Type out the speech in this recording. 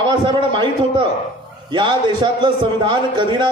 बाबासाहेबांना माहित होतं या देशातलं संविधान कधी ना.